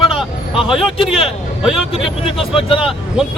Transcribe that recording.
ಬೇಡ. ಆ ಅಯೋಗ್ಯನಿಗೆ ಬುದ್ಧಿ ಕಲಿಸ್ಬೇಕು ಜನ. ಒಂದ್.